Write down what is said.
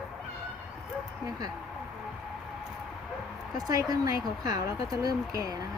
เนี่ยค่ะ ถ้าไส้ข้างในขาวๆแล้วก็จะเริ่มแก่นะคะ